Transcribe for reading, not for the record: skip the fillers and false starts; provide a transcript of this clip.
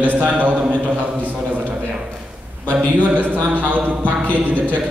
Understand all the mental health disorders that are there. But do you understand how to package the tech?